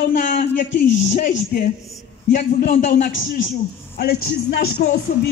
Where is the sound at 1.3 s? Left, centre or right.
Left.